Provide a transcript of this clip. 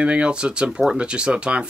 Anything else that's important that you set a time